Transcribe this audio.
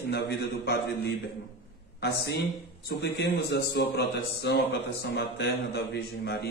Na vida do Padre Liberman. Assim, supliquemos a sua proteção, a proteção materna da Virgem Maria.